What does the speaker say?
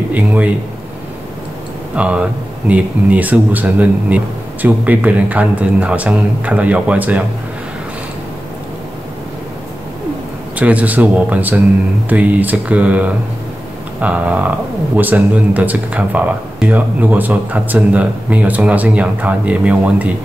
因为你是无神论，你就被别人看成好像看到妖怪这样。这个就是我本身对这个无神论的这个看法吧。如果说他真的没有宗教信仰，他也没有问题。